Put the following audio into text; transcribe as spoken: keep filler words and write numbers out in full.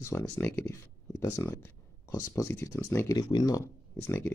This one is negative. It doesn't work because positive times negative, we know it's negative.